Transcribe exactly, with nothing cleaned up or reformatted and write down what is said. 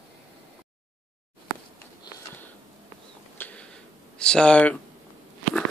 So.